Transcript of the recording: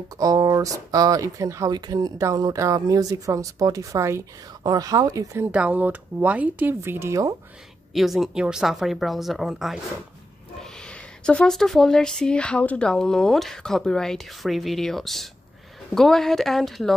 Or how you can download music from Spotify, or how you can download YT video using your Safari browser on iPhone. So first of all, let's see how to download copyright free videos. Go ahead and log